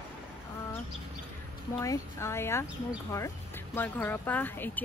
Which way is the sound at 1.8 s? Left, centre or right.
Centre.